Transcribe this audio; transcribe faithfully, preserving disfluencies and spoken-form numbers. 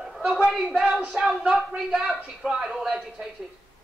The wedding bell shall not ring out, she cried, all agitated.